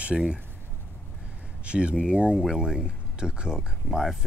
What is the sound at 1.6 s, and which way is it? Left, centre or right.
Speech, right.